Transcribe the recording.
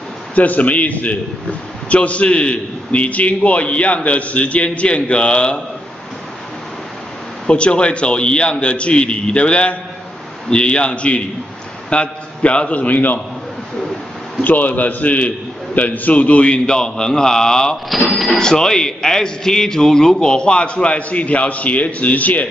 这什么意思？就是你经过一样的时间间隔，就会走一样的距离，对不对？一样距离。那表示做什么运动？做的是等速度运动，很好。所以 ST 图如果画出来是一条斜直线。